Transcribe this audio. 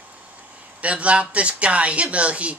There's not this guy, you know, he